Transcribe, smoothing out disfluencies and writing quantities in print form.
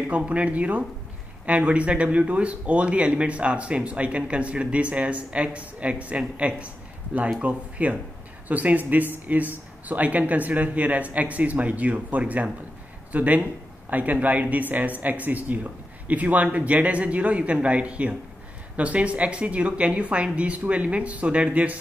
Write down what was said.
Component 0, and what is the W2 is all the elements are same, so I can consider this as x, x and x like of here. So since this is, so I can consider here as x is my 0, for example. So then I can write this as x is 0. If you want z as a 0, you can write here. Now since x is 0, can you find these two elements so that their